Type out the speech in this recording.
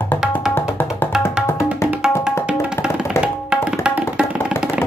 (no speech)